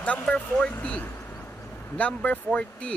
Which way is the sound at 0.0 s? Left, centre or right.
Centre.